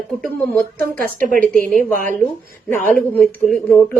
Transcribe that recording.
కుటుంబం మొత్తం కష్టపడితేనే వాళ్ళు నాలుగు మెతుకులు నోట్లో.